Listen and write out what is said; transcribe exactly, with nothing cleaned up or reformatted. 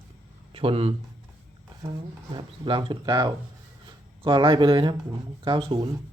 ชน เก้านะครับสิบล่างชนเก้า ก็ไล่ไปเลยนะครับผมเก้าศูนย์